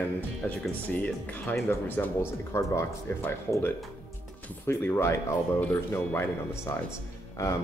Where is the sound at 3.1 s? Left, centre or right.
Left.